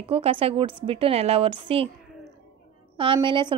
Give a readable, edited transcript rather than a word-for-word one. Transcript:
ಕಸ ಗುಡಿಸ್ಬಿಟ್ಟು ನೆಲ ಒರೆಸಿ ಆಮೇಲೆ ಸ್ವಲ್ಪ.